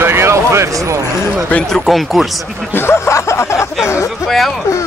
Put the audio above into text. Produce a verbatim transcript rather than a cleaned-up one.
Dacă erau verzi, mă. Pentru concurs. Ai văzut pe ea, mă?